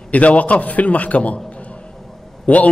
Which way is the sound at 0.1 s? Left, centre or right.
Left.